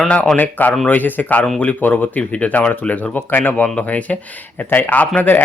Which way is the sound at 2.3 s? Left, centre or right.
Left.